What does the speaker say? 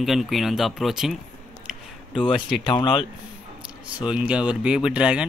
And queen வந்து approaching towards the town hall. So இங்கே ஒரு baby dragon.